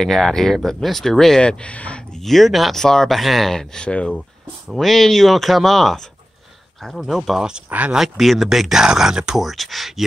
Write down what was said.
Out here, but Mr. Red, you're not far behind. So when you gonna come off? I don't know, boss. I like being the big dog on the porch.